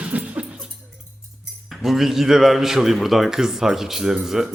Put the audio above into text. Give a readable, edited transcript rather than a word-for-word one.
Bu bilgiyi de vermiş olayım buradan kız takipçilerinize.